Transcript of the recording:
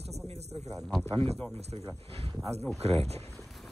Au fost minus 3 grade, mamă, minus 2, minus 3 grade. Azi nu cred.